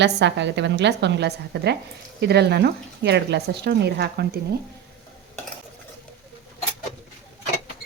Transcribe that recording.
Glass ಸಾಕಾಗುತ್ತೆ. ಒಂದು glass ಒಂದು ಗ್ಲಾಸ್ ಹಾಕಿದ್ರೆ. ಇದರಲ್ಲಿ ನಾನು 2 ಗ್ಲಾಸಷ್ಟು ನೀರು ಹಾಕ್ಕೊತೀನಿ.